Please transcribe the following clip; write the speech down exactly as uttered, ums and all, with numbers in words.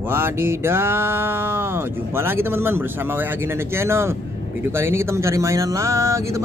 Wadidaw, jumpa lagi teman-teman bersama W A Ginanda Channel. Video kali ini kita mencari mainan lagi teman.